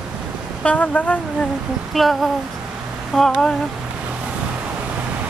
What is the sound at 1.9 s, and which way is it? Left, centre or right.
Speech, centre.